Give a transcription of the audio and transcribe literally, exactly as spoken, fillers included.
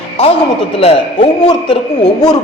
ஆக மொத்தத்துல ஒவ்வொருத்தருக்கும் ஒவ்வொரு.